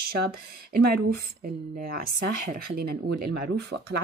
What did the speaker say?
العشاب المعروف، الساحر خلينا نقول المعروف، وقلعة.